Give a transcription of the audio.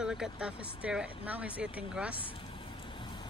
Look at Duffy's there right now. He's eating grass.